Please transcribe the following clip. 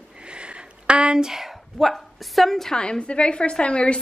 And what sometimes, the very first time we were